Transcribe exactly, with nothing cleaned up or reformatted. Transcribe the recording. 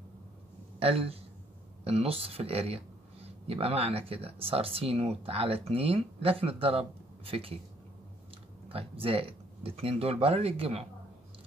قل النص في ال area، يبقى معنى كده صار C naught على اتنين، لكن اتضرب في K. طيب، زائد الاتنين دول parallel يتجمعوا.